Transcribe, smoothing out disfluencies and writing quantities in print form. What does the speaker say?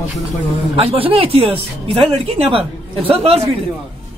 اَسہِ باسیو نا ییٚتھی ٲس، یہِ درٛاے لٔڑکی نٮ۪بر، أمِس ٲس رَز گٔنٛڈِتھ۔